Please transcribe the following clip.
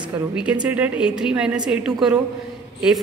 करो। We can say that a3 minus a2 करो, a4।